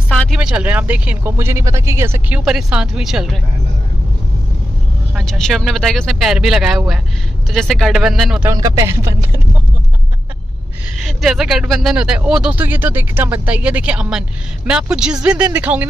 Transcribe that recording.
साथ ही में चल रहे हैं। आप देखिए इनको, मुझे नहीं पता कि ऐसा क्यों, पर ये साथ में चल रहे हैं। अच्छा, शिवम ने बताया कि उसने पैर भी लगाया हुआ है, तो जैसे गठबंधन होता है उनका पैर बंधन हो जैसे गठबंधन होता है। ओ दोस्तों ये तो देखना बनता है। ये देखिए अमन, मैं आपको जिस भी दिन दिखाऊंगी।